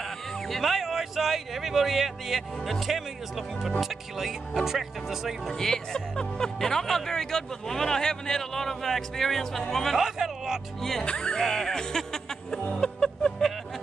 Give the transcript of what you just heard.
May I say to everybody out there that Tammy is looking particularly attractive this evening. Yes. And I'm not very good with women. I haven't had a lot of experience with women. I've had a lot. Yeah.